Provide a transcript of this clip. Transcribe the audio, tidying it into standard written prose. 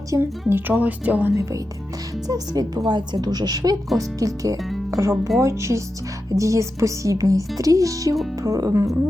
Потім нічого з цього не вийде. Це все відбувається дуже швидко, оскільки робочість, дієспосібність дріжджів.